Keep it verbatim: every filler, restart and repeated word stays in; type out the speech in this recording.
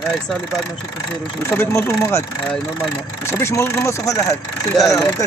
هاي صار لي بعد ما مشيت لثنين. وصبيت مازوت من غادي؟ هاي normalement. ما صبيش مازوت ما ولا حاجة. لا لا.